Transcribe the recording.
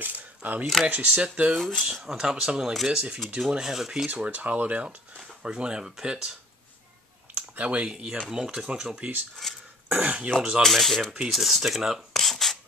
You can actually set those on top of something like this if you do want to have a piece where it's hollowed out, or if you want to have a pit. That way you have a multifunctional piece. You don't just automatically have a piece that's sticking up.